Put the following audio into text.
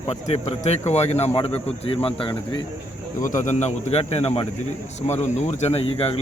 ಪ್ರತ್ಯೇಕವಾಗಿ ನಾವು ಮಾಡಬೇಕು ಅಂತ ತೀರ್ಮಾನ ತಗೊಂಡಿದ್ವಿ. ಇವತ್ತು ಅದನ್ನು ಉದ್ಘಾಟನೆಯನ್ನು ಮಾಡಿದ್ವಿ. ಸುಮಾರು 100 ಜನ ಈಗಾಗಲೇ.